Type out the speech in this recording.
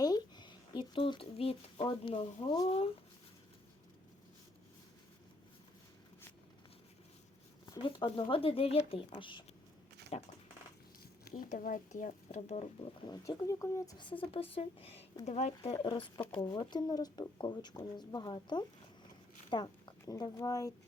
І тут від 1 до 9 аж. Так. І давайте я приберу блокнотик, в якому я це все записую. І давайте розпаковувати. На розпаковочку у нас багато. Так, давайте.